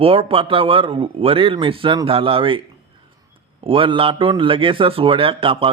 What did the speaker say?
पोळपाटावर वरील मिश्रण घालावे व लाटून लगेचच वड्या कापाव्या.